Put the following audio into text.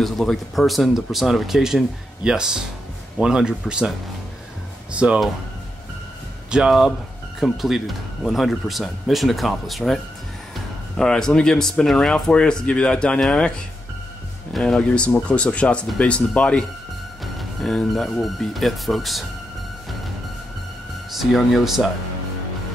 Does it look like the person, the personification? Yes, 100%. So, job completed, 100%. Mission accomplished, right? All right, so let me get them spinning around for you just to give you that dynamic. And I'll give you some more close-up shots of the base and the body. And that will be it, folks. See you on the other side.